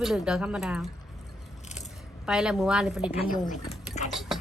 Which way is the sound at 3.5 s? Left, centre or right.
Left.